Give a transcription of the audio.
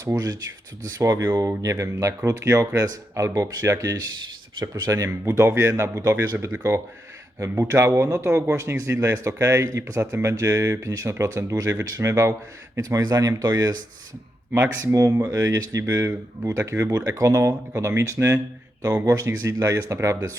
Służyć w cudzysłowie, nie wiem, na krótki okres albo przy jakiejś, z przeproszeniem, budowie, na budowie, żeby tylko buczało, no to głośnik z Lidla jest ok i poza tym będzie 50% dłużej wytrzymywał, więc moim zdaniem to jest maksimum, jeśli by był taki wybór ekonomiczny, to głośnik z Lidla jest naprawdę